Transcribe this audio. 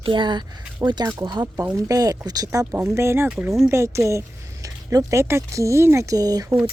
Tias ua cas kuv ho pauv npe, kuv tsis tau pauv npe na, kuv lub npe ces lub peb tag kis no ces hu.